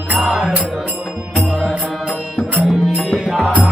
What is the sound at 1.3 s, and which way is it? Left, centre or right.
Music, centre.